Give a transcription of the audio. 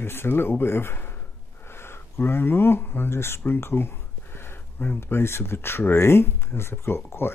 Just a little bit of Growmoor and just sprinkle around the base of the tree, as they've got quite